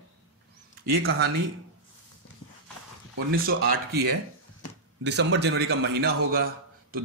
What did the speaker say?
ये कहानी 1908 की है। दिसंबर जनवरी का महीना होगा। तो।